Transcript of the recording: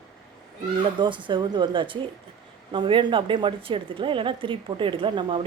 நல்லா தோசை செவந்து வந்தாச்சு. நம்ம வேணும்னா அப்படியே மடித்து எடுத்துக்கலாம், இல்லைன்னா திருப்பி போட்டு எடுக்கலாம். நம்ம அப்படியே.